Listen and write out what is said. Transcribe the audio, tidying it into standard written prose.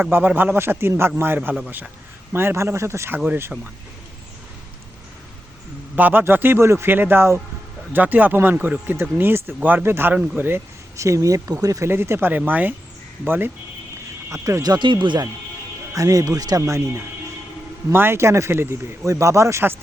বাবার ভালোবাসা, তিন ভাগ মায়ের ভালোবাসা। মায়ের ভালোবাসা তো সাগরের সমান। বাবা যতই বলুক ফেলে দাও, যতই অপমান করুক, কিন্তু নিজ গর্ভে ধারণ করে সেই মেয়ে পুকুরে ফেলে দিতে পারে মায়ে? বলেন, আপনারা যতই বুঝান আমি এই বুঝটা মানি না। মায়ে কেন ফেলে দিবে? ওই বাবারও শাস্তি।